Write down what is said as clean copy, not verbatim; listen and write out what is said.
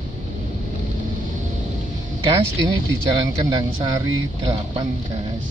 Guys, ini di Jalan Kendangsari 8 guys.